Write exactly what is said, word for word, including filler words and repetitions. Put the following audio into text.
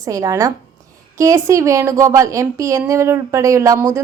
ചികിത്സയിലാണ്. K C Venugopal M P എന്നിവരുൾപ്പെടെയുള്ള മുതിർന്ന.